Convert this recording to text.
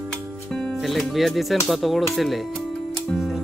ছেলে বিয়ে দিয়েছেন, কত বড় ছেলে?